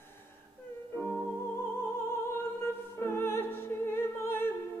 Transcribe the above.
Non feci mai.